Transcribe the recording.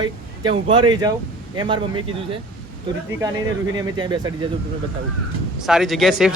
ત્યાં ઊભા રહી જાઓ, એ મારા મમ્મીએ કીધું છે. તો રીતિકાને ને રૂહીને અમે ત્યાં બેસાડી જજો, તમને બતાવું સારી જગ્યાએ, સેફ.